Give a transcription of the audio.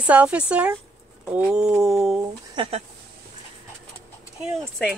Officer? Oh. He'll say